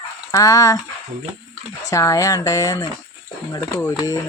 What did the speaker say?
ആ ചായ ഉണ്ടേന്ന് ഇങ്ങോട്ട് പോരേന്ന്.